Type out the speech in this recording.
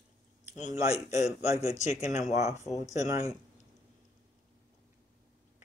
Like a chicken and waffle tonight.